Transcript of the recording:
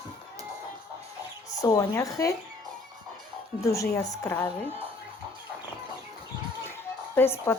Соняхи дуже яскраві. Пес.